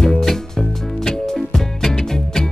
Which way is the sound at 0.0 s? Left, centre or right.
Centre.